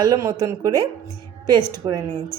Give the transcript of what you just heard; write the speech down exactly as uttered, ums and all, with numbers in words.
ভালো মতন করে পেস্ট করে নিয়েছি।